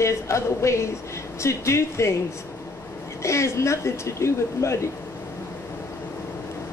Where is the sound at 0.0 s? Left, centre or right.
Left.